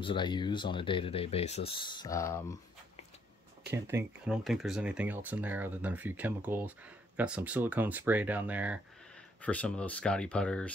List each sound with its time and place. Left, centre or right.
0.0 s speech: centre
3.7 s speech: centre